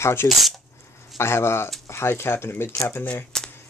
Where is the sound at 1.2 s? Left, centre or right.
Left.